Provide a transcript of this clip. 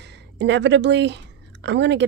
Inevitably, I'm going to get